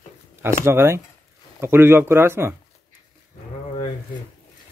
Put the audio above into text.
Rasuljon, qarang. Qo'lingizga olib ko'rasizmi?